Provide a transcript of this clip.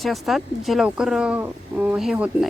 असतात जे लवकर हे होत नाही.